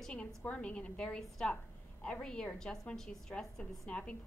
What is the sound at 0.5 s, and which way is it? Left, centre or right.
A woman's voice, centre.